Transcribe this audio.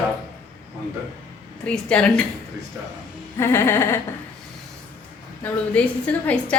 ഉണ്ട്. 3 സ്റ്റാർ ഉണ്ട്. 3 സ്റ്റാർ. നമ്മൾ ഉദ്ദേശിച്ചത് 5 സ്റ്റാർ.